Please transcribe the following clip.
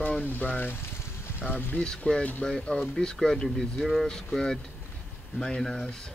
Found by b squared, by our b squared will be 0 squared minus.